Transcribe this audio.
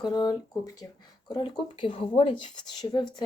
Король кубків. Король кубків говорить, що ви в цей